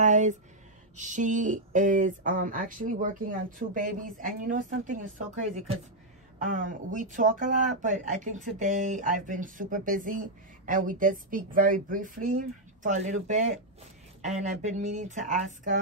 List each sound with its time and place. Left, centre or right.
0.0 s speech: right